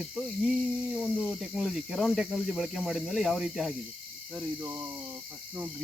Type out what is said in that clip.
ಇತ್ತು. ಈ ಒಂದು ಟೆಕ್ನಾಲಜಿ, ಕೆರಾನ್ ಟೆಕ್ನಾಲಜಿ ಬಳಕೆ ಮಾಡಿದ ಮೇಲೆ ಯಾವ ರೀತಿ ಆಗಿದೆ? ಸರ್, ಇದು ಫಸ್ಟ್ನು.